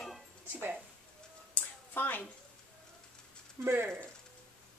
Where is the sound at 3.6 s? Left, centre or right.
Right.